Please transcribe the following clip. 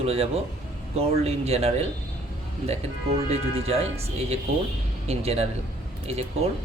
চলে যাব cold in general. দেখেন কোল্ডে যদি যাই, এই যে cold in general, এই যে কোল্ড।